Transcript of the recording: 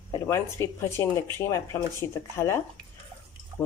But once we put in the cream, I promise you the color will